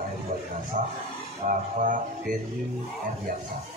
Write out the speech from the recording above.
Dua Jenazah, Bapak Benny Erdiansyah.